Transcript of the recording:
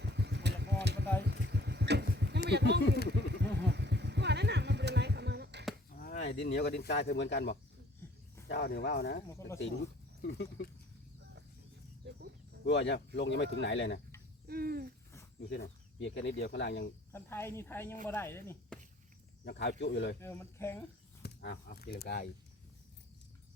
บ่อยากอ่อนปานใด ยังไม่อยากลงอยู่ ว่าแนะนำมันเป็นไรเข้ามาเนาะ ไอ้ดินเหนียวกับดินทรายเคยเหมือนกันบอก เจ้าเนี่ยว่าวนะ มันคนละ สิง ไปคุด บัวยังลงยังไม่ถึงไหนเลยนะ อืม ดูสินะเปียกแค่นิดเดียวข้างล่างยัง คันไทยนี่ไทยยังบ่ได้เลยนี่ ยังขาวจุอยู่เลย เออมันแข็ง อ้าวเอาตีลังกาอีก